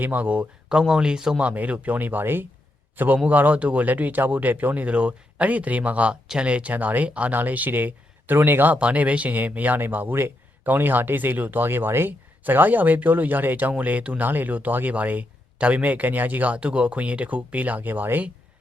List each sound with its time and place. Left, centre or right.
0.0 s speech: right
0.7 s speech: centre
1.4 s a man's voice: right
8.7 s speech: right
12.4 s speech: right